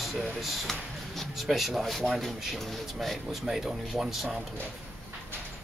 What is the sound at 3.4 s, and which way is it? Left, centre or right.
Speech, centre.